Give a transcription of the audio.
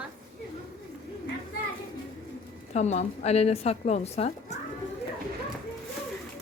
Tamam. Alena sakla onu sen.